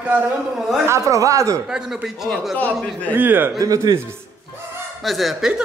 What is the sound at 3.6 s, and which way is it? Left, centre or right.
Speech, right.